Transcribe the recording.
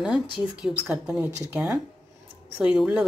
Cheese cubes cut பண்ணி வச்சுருக்கேன். So இது உள்ளே.